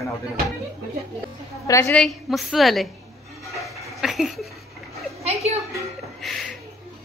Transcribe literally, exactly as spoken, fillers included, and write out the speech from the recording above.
प्राचीताई, मस्त झाले. Thank you.